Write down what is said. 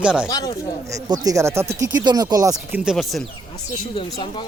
গাড়ায় প্রতি গাড়ায়। তাতে কি কি ধরনের কলা আজকে কিনতে পারছেন? আজকে শুধু চাম্পা।